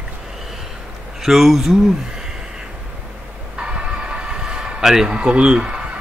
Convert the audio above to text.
Chaozu. Allez, encore deux.